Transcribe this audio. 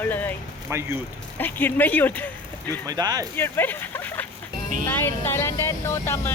เลย ไม่หยุด กินไม่หยุด หยุดไม่ได้ หยุดไม่ได้ Thailand no.